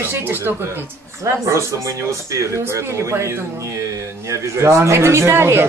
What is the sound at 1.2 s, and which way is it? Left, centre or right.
Speech, right.